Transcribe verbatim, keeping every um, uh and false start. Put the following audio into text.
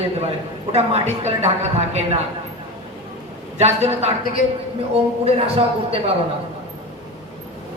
যেতে পারে, ওটা মাটির তলে ঢাকা থাকে না, যার জন্য তার থেকে তুমি অঙ্কুরের আশাও করতে পারো না।